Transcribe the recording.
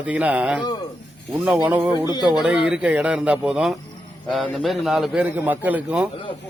பார்த்தீங்கன்னா உண்ண உணவு, உடுத்த உடை, இருக்க இடம் இருந்தா போதும். இந்த மாதிரி 4 பேருக்கு மக்களுக்கும்.